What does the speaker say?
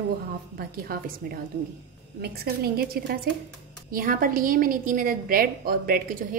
वो हाफ, बाकी हाफ इसमें डाल दूँगी। मिक्स कर लेंगे अच्छी तरह से। यहाँ पर लिए मैंने 3 अदद ब्रेड और ब्रेड के जो है।